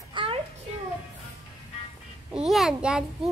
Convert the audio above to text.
Are cute. Iya, jadi.